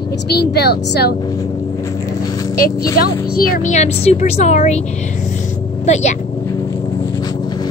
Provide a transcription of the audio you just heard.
It's being built, so if you don't hear me, I'm super sorry. But yeah.